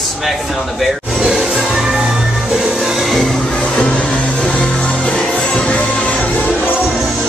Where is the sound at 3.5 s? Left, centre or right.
Left.